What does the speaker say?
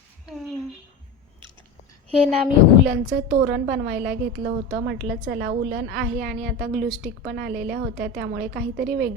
हे ना मी उलनचं तोरण बनवायला घेतलं होतं. म्हटलं चला उलन आहे आणि आता ग्लूस्टिक पण आलेल्या होत्या, त्यामुळे काहीतरी वेगळं.